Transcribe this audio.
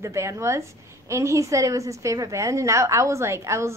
The band was, and he said it was his favorite band, and I was